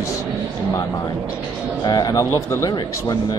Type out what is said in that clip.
In my mind. And I love the lyrics when